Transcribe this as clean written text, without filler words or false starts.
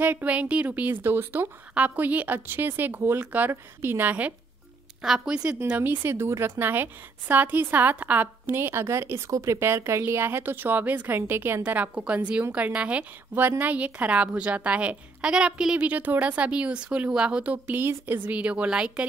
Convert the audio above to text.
है 20 रुपीज़ दोस्तों। आपको ये अच्छे से घोल कर पीना है, आपको इसे नमी से दूर रखना है। साथ ही साथ आपने अगर इसको प्रिपेयर कर लिया है तो 24 घंटे के अंदर आपको कंज्यूम करना है, वरना ये ख़राब हो जाता है। अगर आपके लिए वीडियो थोड़ा सा भी यूज़फुल हुआ हो तो प्लीज़ इस वीडियो को लाइक करिए।